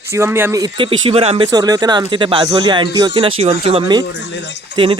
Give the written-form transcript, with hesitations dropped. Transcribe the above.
शिवमनी आम्ही इतके पिशवीभर आंबे चोरले होते ना, आमची ते बाजूवाली आंटी होती ना, शिवमची मम्मी, त्यांनी.